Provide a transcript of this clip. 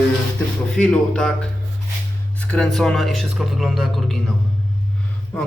W tym profilu, tak, skręcone i wszystko wygląda jak oryginał. No.